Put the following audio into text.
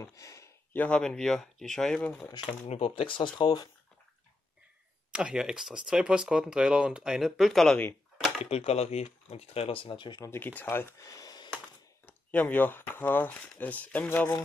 Hier haben wir die Scheibe. Standen überhaupt Extras drauf? Ach hier, Extras. Zwei Postkarten, Trailer und eine Bildgalerie. Die Bildgalerie und die Trailer sind natürlich nur digital. Hier haben wir KSM-Werbung.